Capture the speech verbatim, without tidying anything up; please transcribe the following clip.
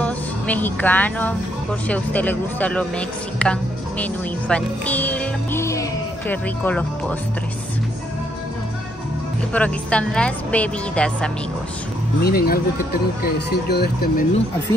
Mexicanos, por si a usted le gusta lo mexicano. Menú infantil. Qué rico los postres. Y por aquí están las bebidas, amigos. Miren algo que tengo que decir yo de este menú. Al fin.